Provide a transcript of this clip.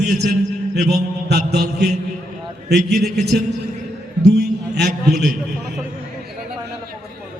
দিয়েছেন এবং তার দলকে এগিয়ে রেখেছেন 2-1 গোলে।